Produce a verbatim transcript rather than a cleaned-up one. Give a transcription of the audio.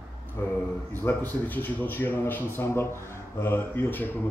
Iz Leposavića će doći jedan naš ansambl i očekujemo.